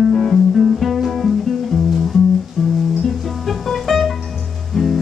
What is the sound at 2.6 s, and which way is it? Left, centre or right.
Music, centre.